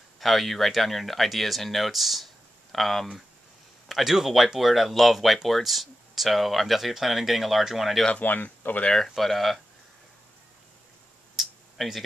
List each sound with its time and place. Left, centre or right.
0.2 s speech: centre
8.1 s speech: left
8.9 s speech: centre
11.3 s a sound: centre